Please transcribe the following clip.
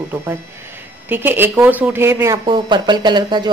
सूटों पर। ठीक है, एक और सूट है, मैं आपको पर्पल कलर का जो।